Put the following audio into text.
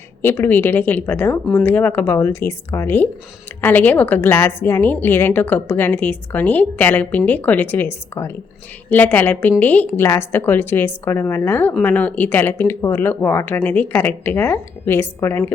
ఇప్పుడు వీడియోలోకి వెళ్ళిపోదాం. ముందుగా ఒక బౌల్ తీసుకోవాలి. అలాగే ఒక గ్లాస్ కానీ లేదంటే ఒక కప్పు కానీ తీసుకొని తెలగపిండి కొలిచి వేసుకోవాలి. ఇలా తెలగపిండి గ్లాస్తో కొలిచి వేసుకోవడం వల్ల మనం ఈ తెలగపిండి కూరలో వాటర్ అనేది కరెక్ట్గా వేసుకోవడానికి.